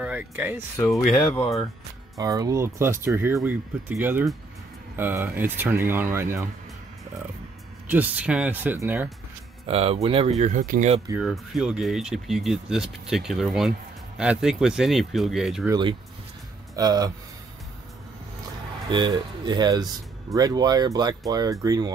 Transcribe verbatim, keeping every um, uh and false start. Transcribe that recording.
Alright guys, so we have our our little cluster here we put together. Uh, it's turning on right now. Uh, just kind of sitting there. Uh, whenever you're hooking up your fuel gauge, if you get this particular one, I think with any fuel gauge really, uh, it, it has red wire, black wire, green wire.